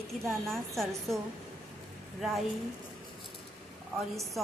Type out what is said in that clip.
मेथी दाना, सरसों, राई और ये।